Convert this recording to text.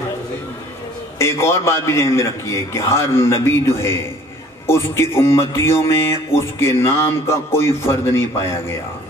एक और बात भी ध्यान में रखिए कि हर नबी जो है उसकी उम्मतियों में उसके नाम का कोई फ़र्द नहीं पाया गया।